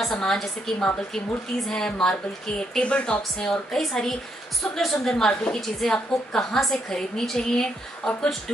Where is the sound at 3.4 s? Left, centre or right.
Centre.